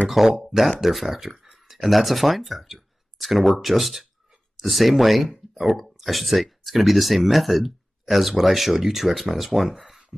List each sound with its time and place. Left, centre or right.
0.4 s speech: centre
5.5 s a sound: centre
5.8 s speech: centre